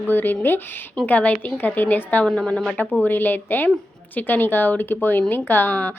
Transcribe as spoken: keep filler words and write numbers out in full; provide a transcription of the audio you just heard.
కుదిరింది. ఇంకా అవైతే ఇంకా తినేస్తూ ఉన్నాం అన్నమాట. పూరీలు అయితే చికెన్ ఇంకా ఉడికిపోయింది. ఇంకా.